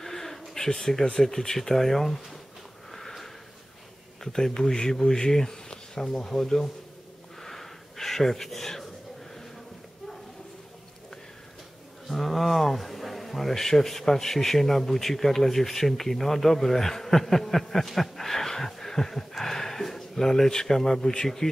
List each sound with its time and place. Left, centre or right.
0.0 s a sound: centre
1.1 s speech: centre
2.9 s sniff: centre
4.2 s speech: centre
7.4 s a sound: centre
12.1 s speech: centre